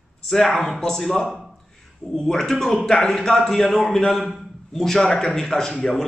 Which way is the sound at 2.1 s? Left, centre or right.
Centre.